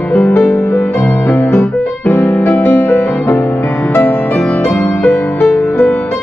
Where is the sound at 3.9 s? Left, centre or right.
Left.